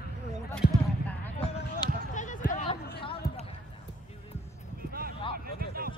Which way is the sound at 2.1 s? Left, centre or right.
Left.